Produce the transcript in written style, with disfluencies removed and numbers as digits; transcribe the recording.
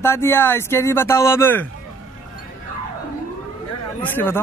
बता दिया, इसके भी बताओ अब, इसके बताओ।